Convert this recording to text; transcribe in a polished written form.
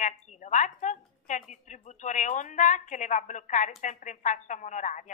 Al kilowatt. C'è il distributore Honda che le va a bloccare sempre in fascia monoraria.